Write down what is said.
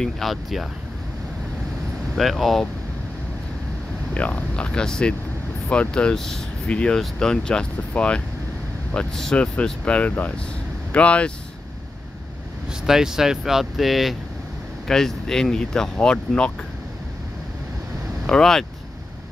Out here. They are, yeah, like I said, photos, videos don't justify, but surfers paradise. Guys, stay safe out there. KZN hit a hard knock. All right.